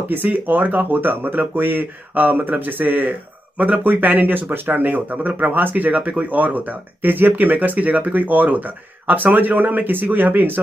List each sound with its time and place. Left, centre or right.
0.1 s speech: right